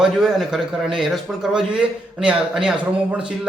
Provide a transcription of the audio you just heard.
જોઈએ અને ખરેખર એને એરેસ્ટ પણ કરવા જોઈએ અને આની આશ્રમો પણ સીલ.